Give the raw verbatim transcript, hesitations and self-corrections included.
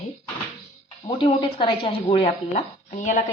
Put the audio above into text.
मोठे मोठेच करायचे आहे गोळे आपल्याला आणि याला काही.